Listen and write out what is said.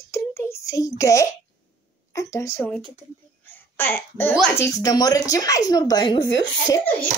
8h36. Quê? Ah, tá, são 8h36. É, A gente demora demais no banho, viu?